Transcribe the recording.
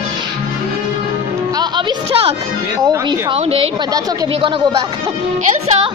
Are we stuck? Oh, we found it, but that's okay. We're gonna go back. Elsa!